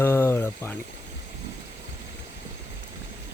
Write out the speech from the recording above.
पाणी.